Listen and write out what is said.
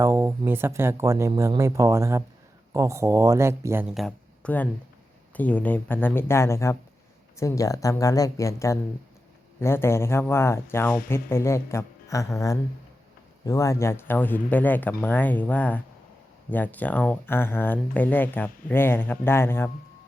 เรามีทรัพยากรในเมืองไม่พอนะครับ ก็ขอแลกเปลี่ยนกับเพื่อน ที่อยู่ในพันธมิตรได้นะครับ ซึ่งจะทำการแลกเปลี่ยนกัน แล้วแต่นะครับว่าจะเอาเพชรไปแลกกับอาหาร หรือว่าอยากจะเอาหินไปแลกกับไม้ หรือว่า อยากจะเอาอาหารไปแลกกับแร่นะครับได้นะครับ